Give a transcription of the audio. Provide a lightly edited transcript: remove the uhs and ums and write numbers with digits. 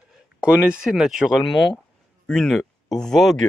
Connaissait naturellement une vogue.